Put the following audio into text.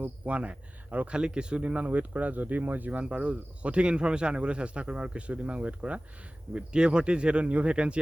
পোৱা নাই। আৰু খালি কিছুদিনমান ৱেইট কৰা, যদি মই যিমান পাৰোঁ সঠিক ইনফৰ্মেশ্যন আনিবলৈ চেষ্টা কৰিম আৰু কিছুদিনমান ৱেইট কৰা। TA ভৰ্তি যিহেতু নিউ ভেকেঞ্চি।